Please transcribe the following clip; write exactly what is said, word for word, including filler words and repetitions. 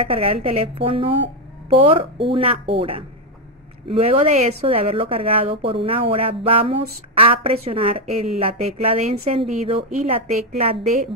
A cargar el teléfono por una hora. Luego de eso, de haberlo cargado por una hora, vamos a presionar la tecla de encendido y la tecla de